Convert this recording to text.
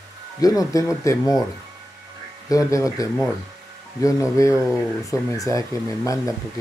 Yo no tengo temor, yo no tengo temor. Yo no veo esos mensajes que me mandan porque